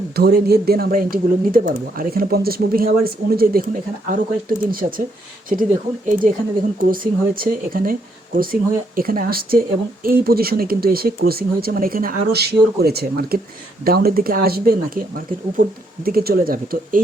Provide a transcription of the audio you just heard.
ধরে নিয়ে দেন আমরা এন্ট্রিগুলো নিতে পারবো। আর এখানে 50 মুভিং অ্যাভারেজ অনুযায়ী দেখুন এখানে আরও কয়েকটা জিনিস আছে, সেটি দেখুন। এই যে এখানে দেখুন ক্রসিং হয়েছে, এখানে ক্রসিং হয়ে এখানে আসছে এবং এই পজিশনে কিন্তু এসে ক্রসিং হয়েছে, মানে এখানে আরও শিওর করেছে মার্কেট ডাউনের দিকে আসবে নাকি মার্কেট উপর দিকে চলে যাবে। তো এই